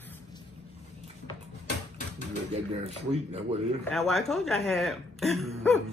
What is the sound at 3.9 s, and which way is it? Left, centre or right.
Speech, centre.